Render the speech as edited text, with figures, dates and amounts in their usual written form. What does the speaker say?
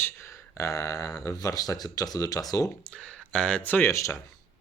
w warsztacie od czasu do czasu. Co jeszcze?